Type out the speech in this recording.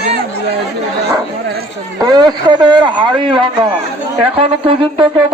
বয়স্কদের হাড়ি ভাঙা এখনো পর্যন্ত কেউ।